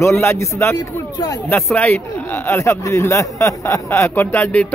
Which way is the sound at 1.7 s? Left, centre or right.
Left.